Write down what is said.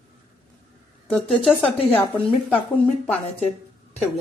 तर त्याच्यासाठी हे आपण मीठ टाकून मीठ पाण्याचे ठेवले.